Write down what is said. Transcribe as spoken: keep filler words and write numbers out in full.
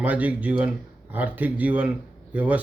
સામાજિક જીવન, આર્થિક જીવન, વ્યવસ્થા.